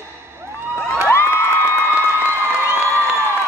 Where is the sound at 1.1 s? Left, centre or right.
Left.